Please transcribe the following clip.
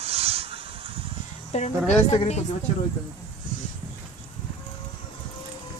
Pero mira este grito que va a echar ahorita.